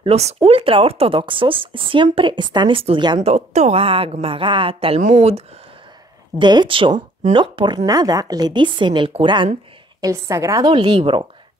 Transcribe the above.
Los ultraortodoxos siempre están estudiando Torah, Gemara, Talmud. De hecho, no por nada le dicen el Corán el sagrado libro.